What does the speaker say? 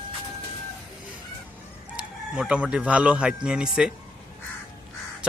মোটামুটি ভালো হাইট নিয়ে নিছে।